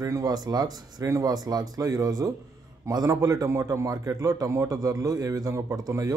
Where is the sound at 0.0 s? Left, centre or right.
Right.